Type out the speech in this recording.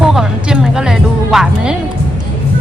คู่กับน้ำจิ้มมันก็เลยดูหวานนิดนึง